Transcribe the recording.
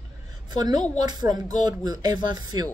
For no word from God will ever fail.